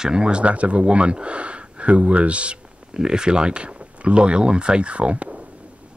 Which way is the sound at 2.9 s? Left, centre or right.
Right.